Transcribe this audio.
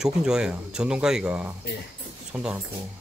좋긴 좋아요. 전동 가위가 예. 손도 안 아프고.